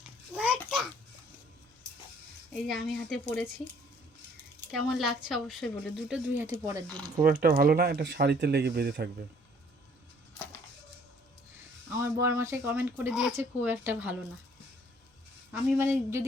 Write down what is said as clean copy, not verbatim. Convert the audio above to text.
এই যে আমি হাতে পরেছি, কেমন লাগছে অবশ্যই বলে। দুটো দুই হাতে পরার জন্য। খুব একটা ভালো না, এটা শাড়িতে লেগে বেঁধে থাকবে। আমার বরমশাই কমেন্ট করে দিয়েছে খুব একটা ভালো না। আমি মানে যদি।